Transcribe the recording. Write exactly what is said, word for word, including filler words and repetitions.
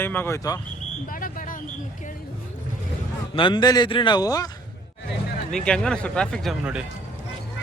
Time ಆಗೋಯ್ತು. ಬೇಡ ಬೇಡ ಅಂದ್ರು ಕೇಳಿಲ್ಲ. ನಂದೇಲಿ ಇದ್ರಿ ನಾವು. ನಿಂಗೆ ಹೆಂಗ ಅನಿಸ್ತು ಟ್ರಾಫಿಕ್ ಜಾಮ್ ನೋಡಿ?